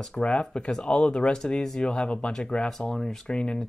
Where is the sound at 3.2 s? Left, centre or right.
Left.